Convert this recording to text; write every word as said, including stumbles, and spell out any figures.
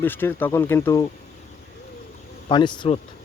বৃষ্টির, তখন কিন্তু পানির স্রোত।